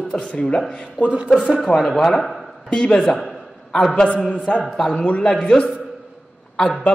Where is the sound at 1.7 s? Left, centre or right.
Centre.